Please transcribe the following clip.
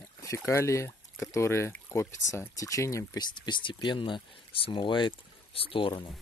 Фекалии, которые копятся, течением постепенно смывает в сторону.